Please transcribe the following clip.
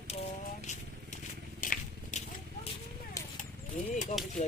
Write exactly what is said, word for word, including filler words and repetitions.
นี่ก็ไปเสือ